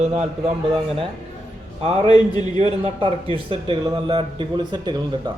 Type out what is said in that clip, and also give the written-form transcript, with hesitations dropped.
40, 50 അങ്ങനെ ആ റേഞ്ചിലേക്ക് വരുന്ന ടർക്കിഷ് സെറ്റുകൾ, നല്ല അടിപൊളി സെറ്റുകളുണ്ട് കേട്ടോ.